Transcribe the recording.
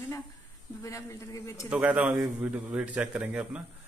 ना, बिना फिल्टर के भी अच्छे। तो कहता हूँ अभी वेट चेक करेंगे अपना।